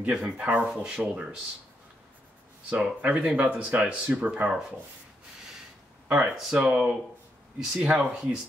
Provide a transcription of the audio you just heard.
Give him powerful shoulders. So everything about this guy is super powerful. All right, so you see how he's